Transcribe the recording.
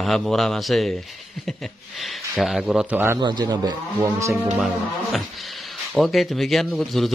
Paham ora, Mas? Gak, aku rada anu anjing ambek wong sing kumang. Oke, demikian.